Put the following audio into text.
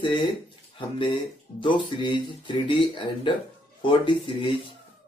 से हमने दो series 3D and 4D series.